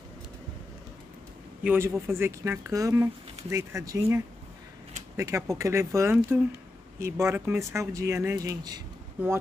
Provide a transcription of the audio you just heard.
E hoje eu vou fazer aqui na cama, deitadinha. Daqui a pouco eu levanto e bora começar o dia, né, gente? Um